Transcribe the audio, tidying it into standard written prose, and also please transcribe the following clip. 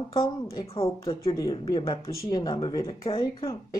Kan. Ik hoop dat jullie weer met plezier naar me willen kijken.